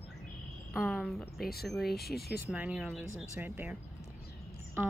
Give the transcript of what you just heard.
But basically, she's just minding her own business right there.